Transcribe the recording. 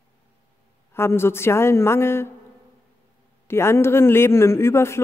haben sozialen Mangel, die anderen leben im Überfluss.